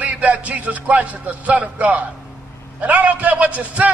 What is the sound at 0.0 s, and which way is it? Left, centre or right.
A man's voice, right.